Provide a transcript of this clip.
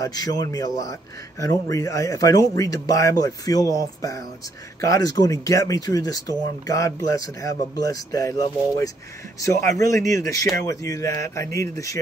Showing me a lot. If I don't read the Bible, I feel off balance. God is going to get me through the storm. God bless and have a blessed day. Love always. So I really needed to share with you that. I needed to share.